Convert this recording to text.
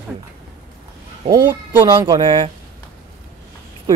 おっと、なんかね、ちょっと。